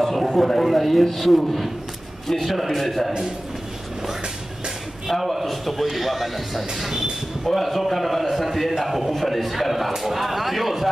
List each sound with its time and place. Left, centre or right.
0.0 s a sound: centre
0.7 s a man's voice: centre
3.1 s a man's voice: centre
5.2 s a man's voice: centre